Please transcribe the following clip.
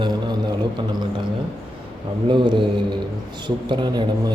வந்து அலோவ் பண்ண மாட்டாங்க. அவ்வளோ ஒரு சூப்பரான இடமா.